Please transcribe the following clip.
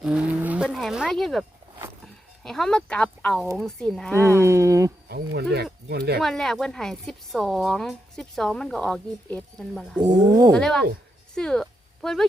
เพิ่นให้มาอยู่แบบ ให้เฮามากลับเอาจังซี่นะ เอางวดแรก งวดแรก งวดแรกเพิ่นให้12 12 มันก็ออก 21 แม่นบ่ล่ะ โอ้ ก็เลยว่าซื้อ เพิ่นว่า